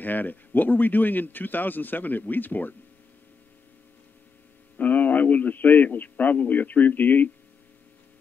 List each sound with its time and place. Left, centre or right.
0.0 s speech: left
4.7 s a man's voice: left